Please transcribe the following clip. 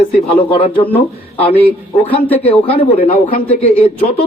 ভালো করার জন্য। আমি ওখান থেকে, ওখানে বলে না, ওখান থেকে এ যত